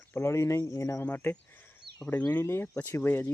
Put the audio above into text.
પલળી નહીં એના માટે આપણે વીણી લઈએ. પછી ભાઈ હજી.